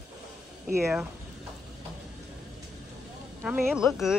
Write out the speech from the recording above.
Yeah. I mean, it looked good.